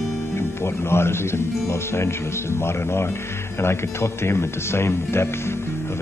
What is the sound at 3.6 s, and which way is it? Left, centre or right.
Speech, left.